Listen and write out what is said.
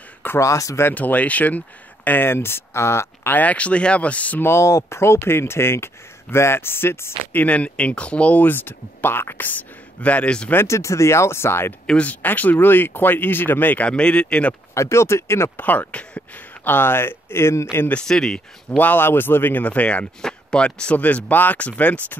Cross ventilation. And I actually have a small propane tank that sits in an enclosed box that is vented to the outside. It was actually really quite easy to make. I built it in a park in the city while I was living in the van. But so this box vents to